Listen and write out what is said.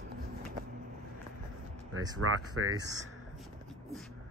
Nice rock face.